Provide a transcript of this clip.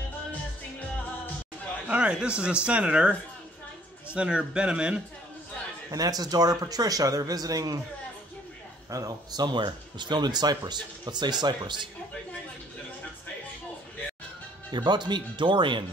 All right, this is a senator, Senator Benneman, and that's his daughter Patricia. They're visiting, I don't know, somewhere. It was filmed in Cyprus. Let's say Cyprus. You're about to meet Dorian.